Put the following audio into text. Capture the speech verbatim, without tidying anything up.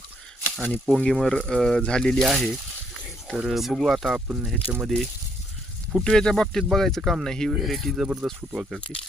आणि पोंगीमर अ, झालेली आहे. तर बघू आता आपण ह्याच्यामध्ये फुटव्याच्या बाबतीत बघायचं काम नाही, ही व्हेरायटी जबरदस्त फुटवा करते.